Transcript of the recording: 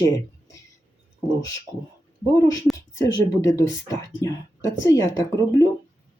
Ще ложку борошна. Це вже буде достатньо. А це я так роблю.